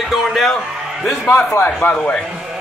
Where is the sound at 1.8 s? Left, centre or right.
Left.